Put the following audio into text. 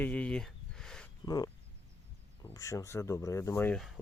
Її. Ну, в общем, все добре. Я думаю,